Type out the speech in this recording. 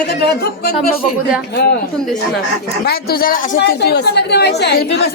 थांबा, बघू द्या, कुठून दिसणार. बाय, तू जरा असं तिरपी बस, तिरपी बस.